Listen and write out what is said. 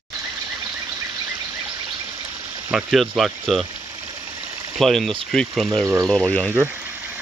My kids liked to play in this creek when they were a little younger.